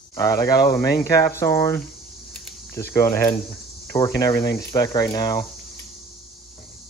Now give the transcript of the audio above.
All right, I got all the main caps on. Just going ahead and torquing everything to spec right now.